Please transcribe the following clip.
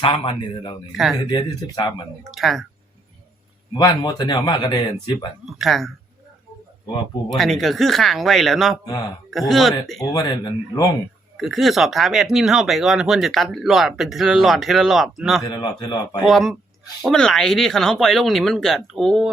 13 อันนี่เรานี่ ค่ะ เหลือที่ 13 อันนี่ ค่ะ เมื่อวานหมดแนวมากก็ได้อัน 10 อัน ค่ะ เพราะว่าปู่ว่า อันนี้ก็คือค้างไว้แล้วเนาะ ก็คือ ปู่ว่าได้มันลง ก็คือสอบถามแอดมินเฮาไปก่อน เพิ่นจะตัดรอบเป็นทีละรอบทีละรอบเนาะ ทีละรอบทีละรอบไป เพราะว่ามันหลายที่คันเฮาปล่อยลงนี่มันก็โอ้